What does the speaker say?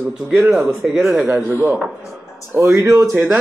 두 개를 하고 세 개를 해가지고 의료재단.